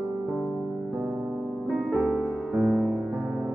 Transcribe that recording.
(no speech)